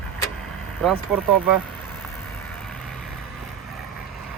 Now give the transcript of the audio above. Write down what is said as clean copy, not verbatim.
Transportowe.